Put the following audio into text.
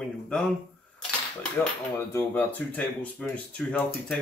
When you're done. But yep, I'm going to do about 2 tablespoons, 2 healthy tablespoons.